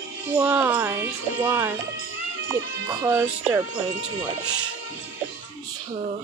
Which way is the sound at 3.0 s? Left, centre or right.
Centre.